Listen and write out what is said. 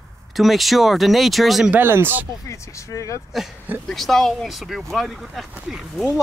To make sure the nature is in balance. Trap of iets, ik zweer het. Ik sta al onstabiel, Brian. Ik word echt, ik rol.